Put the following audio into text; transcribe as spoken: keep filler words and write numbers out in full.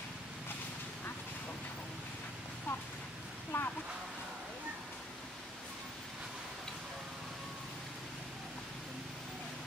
អាសត់ឡាប។